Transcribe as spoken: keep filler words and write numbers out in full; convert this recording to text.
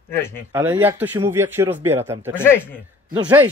Rzeźnik. Ale jak to się mówi, jak się rozbiera tam te części? Rzeźnik. No rzeź.